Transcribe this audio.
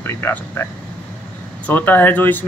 कहीं भी आ सकता है। चौथा है जो इसमें।